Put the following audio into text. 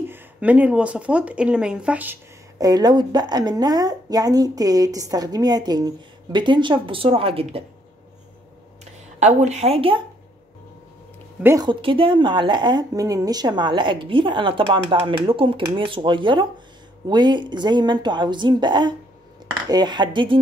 من الوصفات اللي ما ينفعش لو اتبقى منها يعني تستخدميها تاني، بتنشف بسرعة جدا. أول حاجة باخد كده معلقة من النشا، معلقة كبيرة، أنا طبعا بعمل لكم كمية صغيرة وزي ما انتوا عاوزين بقى حددي.